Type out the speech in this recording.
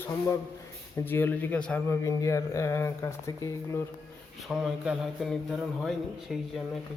সম্ভব geological survey of ইন্ডিয়ার কাছ থেকে এগুলোর সময়কাল হয়তো নির্ধারণ হয়নি, সেই জন্য।